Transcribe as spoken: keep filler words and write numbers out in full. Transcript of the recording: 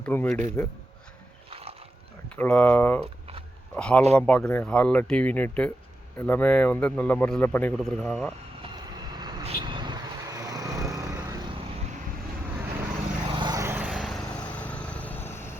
Bedroom வீடு இது. ஆக்சுவலாக ஹாலை தான் பார்க்குறீங்க. ஹாலில் டிவி யூனிட்டு எல்லாமே வந்து நல்ல முறையில் பண்ணி கொடுத்துருக்காங்க.